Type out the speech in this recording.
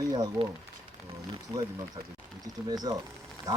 하고 이 두 가지만 가지고 이렇게 좀 해서.